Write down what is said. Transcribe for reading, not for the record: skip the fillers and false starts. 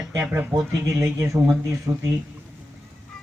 આપણે પોથીજી લઈ જઈશું મંદિર સુધી.